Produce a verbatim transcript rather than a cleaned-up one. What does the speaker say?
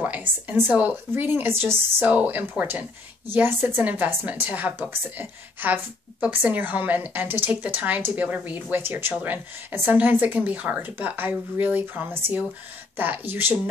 And so reading is just so important. Yes, it's an investment to have books, have books in your home and, and to take the time to be able to read with your children. And sometimes it can be hard, but I really promise you that you should